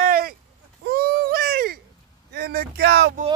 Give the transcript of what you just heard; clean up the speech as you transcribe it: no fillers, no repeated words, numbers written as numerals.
Ooh-wee! In the cowboy.